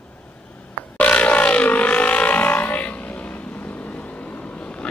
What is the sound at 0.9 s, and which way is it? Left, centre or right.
Vehicle, left.